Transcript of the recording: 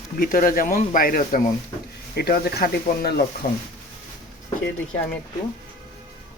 ভিতরে যেমন বাইরেও তেমন। এটা হচ্ছে খাঁটি পণ্যের লক্ষণ। খেয়ে দেখি আমি একটু।